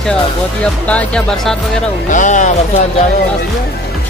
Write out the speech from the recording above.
अच्छा, बहुत ही अब क्या बरसात वगैरह होगी? हाँ, बरसात ज़्यादा हो रही है।